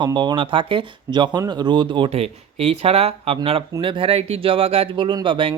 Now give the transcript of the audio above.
সম্ভাবনা থাকে যখন রোদ ওঠে। এছাড়া আপনারা পুনে ভ্যারাইটির জবা গাছ বলুন বা।